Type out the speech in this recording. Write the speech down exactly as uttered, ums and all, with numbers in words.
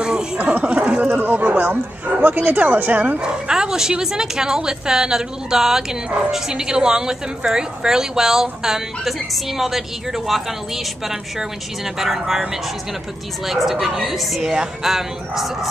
Little, you a little overwhelmed. What can you tell us, Anna? Uh, well, she was in a kennel with uh, another little dog, and she seemed to get along with him very, fairly well. Um, doesn't seem all that eager to walk on a leash, but I'm sure when she's in a better environment, she's going to put these legs to good use. Yeah. Um, so,